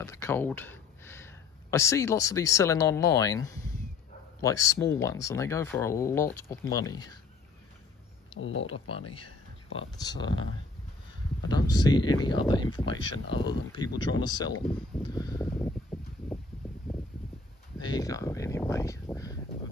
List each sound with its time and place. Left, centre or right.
0.0 s speech: centre
8.4 s speech: left
9.8 s speech: centre
11.4 s speech: centre
15.0 s a sound: centre
17.7 s speech: centre